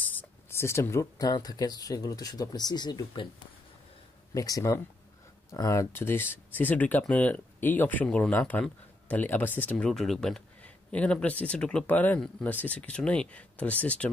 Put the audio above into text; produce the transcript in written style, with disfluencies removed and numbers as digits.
System root না থাকে সেগুলোতে শুধু আপনি সিসে ঢুকবেন ম্যাক্সিমাম। আর যদি সিসে ঢুকে আপনার এই অপশনগুলো না পান তাহলে আবার সিস্টেম রুটে ঢুকবেন। এখানে আপনি সিসে ঢুকলে পারেন না, সিসে কিছু নেই, তাহলে সিস্টেম।